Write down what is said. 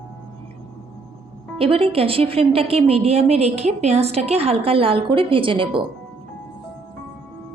এবারে গ্যাসের ফ্লেমটাকে মিডিয়ামে রেখে পেঁয়াজটাকে হালকা লাল করে ভেজে নেব।